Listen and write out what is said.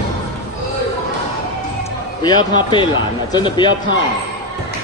不要怕被拦了，真的不要怕。